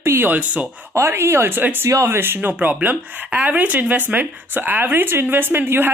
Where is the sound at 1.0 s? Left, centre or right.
Right.